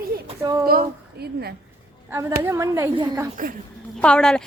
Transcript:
તો ઈ જ ને. આ બધા જો મંડાઈ ગયા કામ કરવા પાવડા.